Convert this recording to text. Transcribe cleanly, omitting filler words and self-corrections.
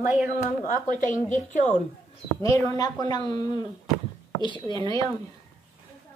Mayroon ako sa injection. Meron ako ng, ano yun?